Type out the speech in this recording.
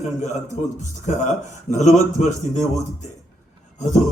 ಗಂಗಾ ಅಂತ ಒಂದು ಪುಸ್ತಕ 40 ವರ್ಷದಿಂದ ಓದಿದ್ದೆ. ಅದು.